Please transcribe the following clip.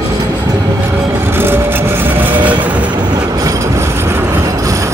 (no speech)